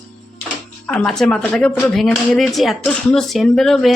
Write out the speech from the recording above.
আর মাছের মাথাটাকে পুরো ভেঙে ভেঙে দিয়েছি, এত সুন্দর সেন্ট বেরোবে।